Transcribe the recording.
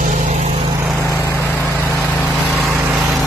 (no speech)